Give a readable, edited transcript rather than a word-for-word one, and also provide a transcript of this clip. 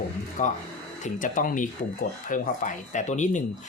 ผมก็ถึงจะต้องมีปุ่มกดเพิ่มเข้าไป แต่ตัวนี้